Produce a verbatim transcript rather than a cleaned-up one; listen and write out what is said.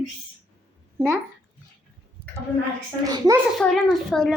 Ne? Kapının arkasına Neyse söyleme söyleme.